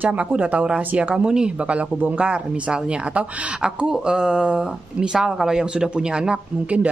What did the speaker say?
Aku udah tahu rahasia kamu nih, bakal aku bongkar misalnya. Atau aku misal kalau yang sudah punya anak mungkin.